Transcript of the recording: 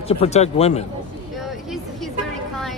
To protect women. He's very kind.